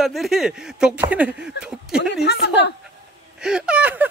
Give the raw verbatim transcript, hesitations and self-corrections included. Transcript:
들이 도끼는 도끼는 있어.